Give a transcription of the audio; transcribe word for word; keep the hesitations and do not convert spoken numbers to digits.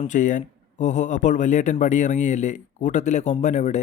ചെയ്യാൻ. ഓഹോ, അപ്പോൾ വല്യേട്ടൻ പടിയിറങ്ങിയല്ലേ? കൂട്ടത്തിലെ കൊമ്പനെവിടെ?